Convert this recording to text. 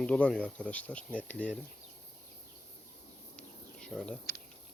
Dolanıyor arkadaşlar. Netleyelim. Şöyle.